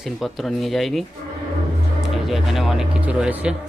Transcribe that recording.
মেশিনপত্র নিয়ে যাইনি। এই যে এখানে অনেক কিছু রয়েছে।